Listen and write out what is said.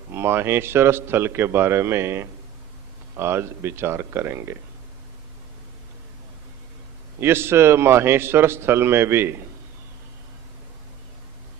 माहेश्वर स्थल के बारे में आज विचार करेंगे। इस माहेश्वर स्थल में भी।